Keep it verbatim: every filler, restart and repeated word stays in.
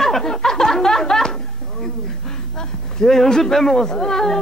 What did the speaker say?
제가 연습 빼먹었어요.